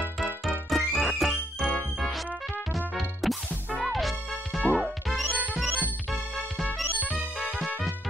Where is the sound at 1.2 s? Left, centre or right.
Left.